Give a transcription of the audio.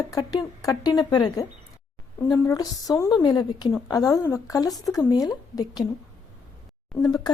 கட்டின பிறகு நம்மளோட சொம்பு மேலே வைக்கணும். அதாவது நம்ம கலசத்துக்கு மேலே வைக்கணும். நம்ம.